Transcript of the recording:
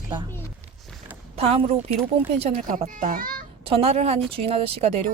다음으로 비로봉 펜션을 가봤다. 전화를 하니 주인 아저씨가 내려.